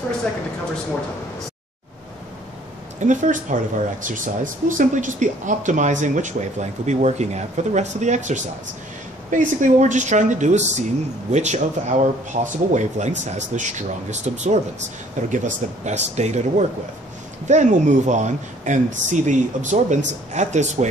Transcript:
For a second to cover some more topics. In the first part of our exercise, we'll simply just be optimizing which wavelength we'll be working at for the rest of the exercise. Basically, what we're just trying to do is seeing which of our possible wavelengths has the strongest absorbance. That'll give us the best data to work with. Then we'll move on and see the absorbance at this